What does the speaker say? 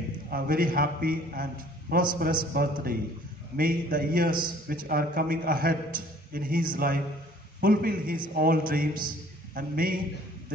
A very happy and prosperous birthday. May the years which are coming ahead in his life fulfill his all dreams, and may the